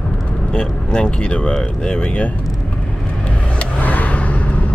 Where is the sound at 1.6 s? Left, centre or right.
Centre.